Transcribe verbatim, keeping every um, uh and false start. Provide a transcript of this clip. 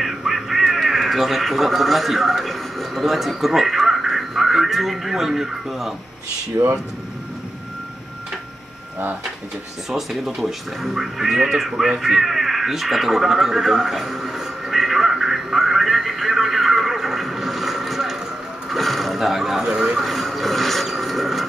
Ты должна их поглотить. Поглоти, крот. И треугольником. Черт. А, этих всех. Сосредоточься. Идиотов поглоти. Видишь, который, на который ДНК. А, да, да. Первый.